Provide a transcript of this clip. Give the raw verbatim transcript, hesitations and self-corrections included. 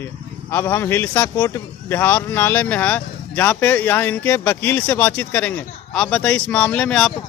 अब हम हिलसा कोर्ट बिहार न्यायालय में है, जहाँ पे यहाँ इनके वकील से बातचीत करेंगे। आप बताइए, इस मामले में आप।